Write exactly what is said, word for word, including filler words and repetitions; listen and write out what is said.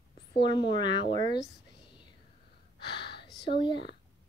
Four more hours. So yeah.